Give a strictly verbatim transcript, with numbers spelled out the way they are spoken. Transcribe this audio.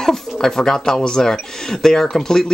I forgot that was there. They are completely